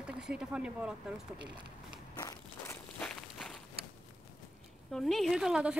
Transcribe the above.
Siitä Fanni voi laittanut stopilla. No niin, nyt ollaan tosiaan.